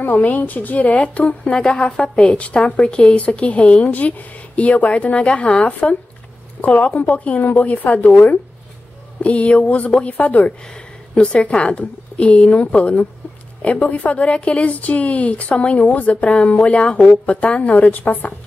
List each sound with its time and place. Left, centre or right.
0.0 s a woman's voice: left
1.4 s a woman's voice: centre
10.6 s a sound: centre
11.3 s a woman's voice: left